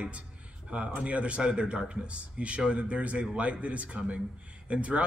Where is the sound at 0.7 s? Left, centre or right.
Right.